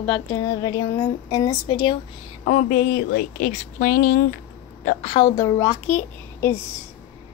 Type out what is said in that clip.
Back to another video, and then in this video I'm gonna be like explaining how the rocket is.